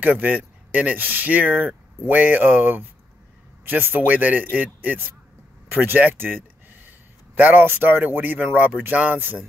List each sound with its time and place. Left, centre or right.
0.0 s speech: right